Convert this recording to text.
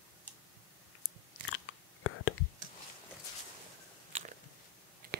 Good.